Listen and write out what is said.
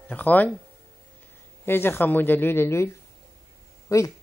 נכון? איזה חמוד הלול הלול. אוי.